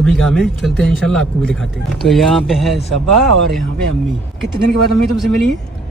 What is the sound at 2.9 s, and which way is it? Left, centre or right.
Speech, right.